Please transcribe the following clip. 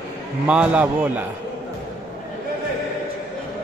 Mala bola.